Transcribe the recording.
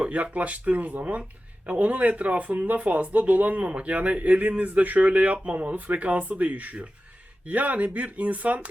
Yaklaştığın zaman yani onun etrafında fazla dolanmamak. Yani elinizde şöyle yapmamanın frekansı değişiyor. Yani bir insan